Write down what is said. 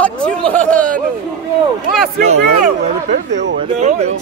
Mano! Boa, Silvio! Não, o Hélio perdeu, o Hélio perdeu.